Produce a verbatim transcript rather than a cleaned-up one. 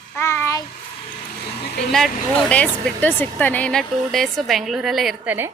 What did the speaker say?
ಬಾಯ್. ಇನ್ನು two days ಬಿಟ್ಟು ಸಿಗ್ತಾನೆ. ಇನ್ನು ಟೂ ಡೇಸು ಬೆಂಗಳೂರಲ್ಲೇ ಇರ್ತಾನೆ.